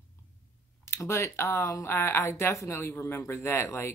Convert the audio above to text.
But I definitely remember that. Like,